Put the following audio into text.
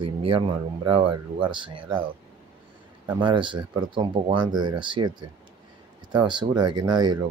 De invierno alumbraba el lugar señalado. La madre se despertó un poco antes de las 7. Estaba segura de que nadie lo